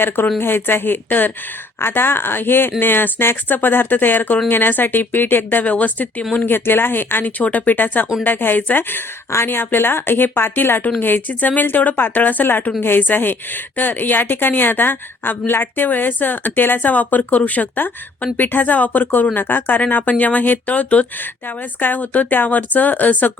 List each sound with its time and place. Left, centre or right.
0.3 s a woman's voice: left
5.6 s a woman's voice: left
6.3 s speech: left
7.3 s a woman's voice: left